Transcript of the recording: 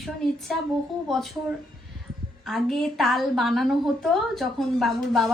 ভীষণ ইচ্ছা, বহু বছর আগে তাল বানানো হতো যখন বাবুর বাবা।